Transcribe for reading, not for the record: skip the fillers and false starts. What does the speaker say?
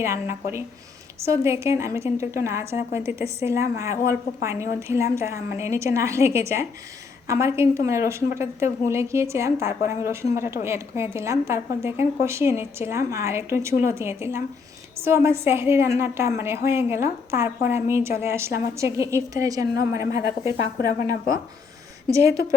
রান্না করি। সো দেখেন আমি কিন্তু একটু নাড়াচাড়া করে দিতেছিলাম আর অল্প পানিও দিলাম যা মানে নিচে না লেগে যায়। আমার কিন্তু মানে রসুন বাটা দিতে ভুলে গিয়েছিলাম, তারপর আমি রসুন বাটাটাও অ্যাড করে দিলাম। তারপর দেখেন কষিয়ে নিচ্ছিলাম আর একটু ঝুলও দিয়ে দিলাম। সো আমার সেহরি রান্নাটা মানে হয়ে গেল। তারপর আমি চলে আসলাম হচ্ছে গিয়ে ইফতারের জন্য মানে বাঁধাকপির পাকুড়া বানাবো। যেহেতু।